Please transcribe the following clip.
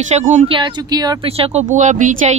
प्रिशा घूम के आ चुकी है और प्रिशा को बुआ भी चाहिए।